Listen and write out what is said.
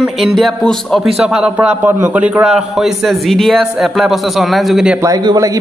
India post অফিচৰ ফালৰ পৰা পদ মুকলি কৰা হৈছে। GDS apply process online যোগেদি এপ্লাই কৰিব লাগিব।